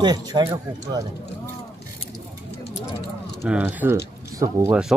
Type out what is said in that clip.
对，全是琥珀的。嗯，是琥珀。手。